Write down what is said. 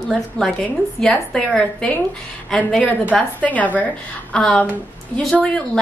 Lift leggings. Yes, they are a thing and they are the best thing ever. Usually